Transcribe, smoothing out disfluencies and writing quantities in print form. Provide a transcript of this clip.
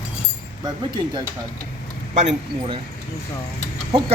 แบบไม่เกรงใจใคร บ้านหมู่เลย หมู่ 2 พบ